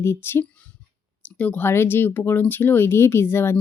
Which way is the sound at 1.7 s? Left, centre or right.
Left.